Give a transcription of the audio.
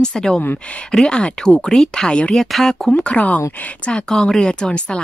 สดม หรืออาจถูกรีดไถเรียกค่าคุ้มครองจากกองเรือโจรสลัด